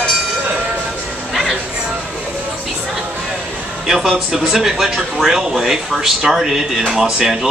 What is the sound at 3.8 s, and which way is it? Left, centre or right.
Speech, centre.